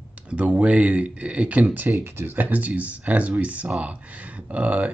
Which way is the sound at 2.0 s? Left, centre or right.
Right.